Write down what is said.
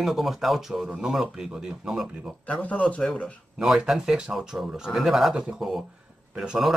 Cómo está a 8 euros. No me lo explico, tío. No me lo explico. Te ha costado 8 euros. No, está en Cex a 8 euros. Se vende barato este juego. Pero son obras.